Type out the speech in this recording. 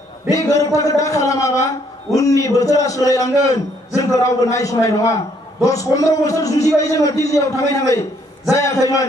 बे गोरोबथाखौ दा खालामाबा उननि बोथोरा सोलायलांगोन, जोंखौ रावबो नायस'नाय नङा। 10-15 बोसोर जुजिबाय जोङो दिल्लीयाव थाङै थाङै जायाखैमोन।